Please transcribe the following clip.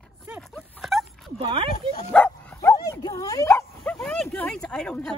Sit. Bark. Hi guys. Hey guys. I don't have.